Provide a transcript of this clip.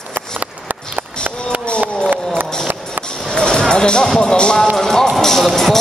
Oh. And then up on the ladder and off onto the